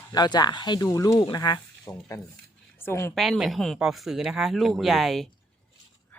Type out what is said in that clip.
เราจะให้ดูลูกนะคะ ทรงแป้น ทรงแป้นเหมือนหงเป่าสือนะคะ ลูกใหญ่